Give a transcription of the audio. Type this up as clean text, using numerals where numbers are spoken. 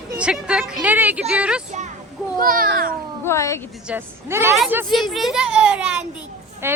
Çıktık. Nereye gidiyoruz? Goa'ya gideceğiz. Nereye gideceğiz? Sürprizi öğrendik.